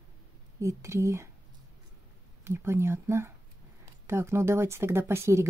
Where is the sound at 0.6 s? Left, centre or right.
Right.